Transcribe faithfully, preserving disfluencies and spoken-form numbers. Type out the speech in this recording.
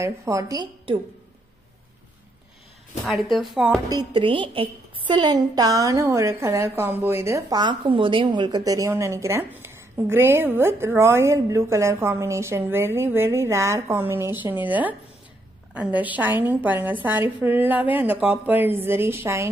Forty two. அடுத்து forty three. எக்ஸலண்ட்டான ஒரு colour combo இது. பார்க்கும்போதே உங்களுக்கு தெரியும்னு நினைக்கிறேன். Grey with royal blue colour combination, very very rare combination இது. அந்த ஷைனிங் பாருங்கள், சாரி ஃபுல்லாகவே அந்த காப்பர் ஜரி ஷைன்.